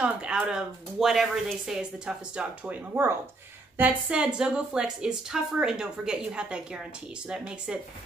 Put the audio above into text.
Out of whatever they say is the toughest dog toy in the world. That said, Zogoflex is tougher, and don't forget you have that guarantee. So that makes it